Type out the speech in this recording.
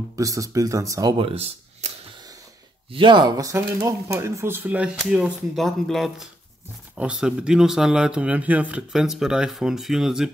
Bis das Bild dann sauber ist. Ja, was haben wir noch? Ein paar Infos vielleicht hier aus dem Datenblatt, aus der Bedienungsanleitung. Wir haben hier einen Frequenzbereich von 470